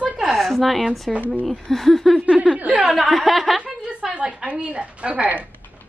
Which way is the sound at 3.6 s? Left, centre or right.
Right.